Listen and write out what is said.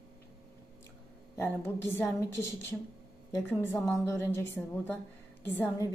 Yani bu gizemli kişi kim? Yakın bir zamanda öğreneceksiniz. Burada gizemli.